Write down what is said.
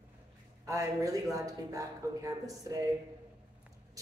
I'm really glad to be back on campus today.